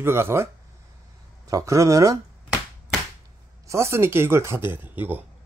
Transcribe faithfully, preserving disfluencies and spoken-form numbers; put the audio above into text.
집에 가서. 자, 그러면은 쌌으니까 이걸 닫아야 돼. 이거.